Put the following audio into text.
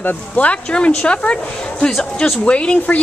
A black German Shepherd who's just waiting for you.